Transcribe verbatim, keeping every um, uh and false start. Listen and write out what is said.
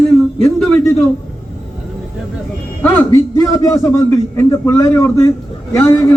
നിന്ന് എന്ത് വിഡ്ഢിത്തോ? ആ വിദ്യാഭ്യാസ മന്ത്രി. എന്റെ പിള്ളേരെ ഓർത്ത് ഞാൻ.